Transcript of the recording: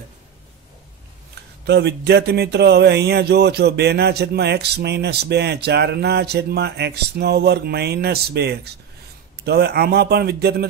તો વિદ્યાર્થી મિત્રો, હવે અહીંયા જુઓ છો, 2ના છેદમાં એક્સ માઇનસ 2, 4ના છેદમાં એક્સનો વર્ગ માઇનસ 2 એક્સ. તો હવે આમાં પણ વિદ્યાર્થી મિત્રો.